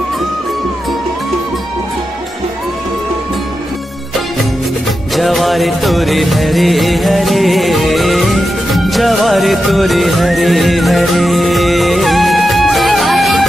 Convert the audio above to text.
जवारे तोरे हरे हरे, जवारे तोरे हरे हरे।